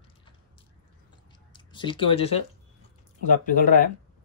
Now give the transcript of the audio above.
Silk की वजह से ज़रा पिघल रहा है।